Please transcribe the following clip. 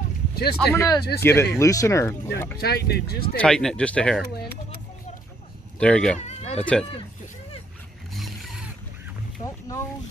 Just I'm gonna give it loosen or no, tighten it just a tighten it just a hair. There you go. That's it. Don't know.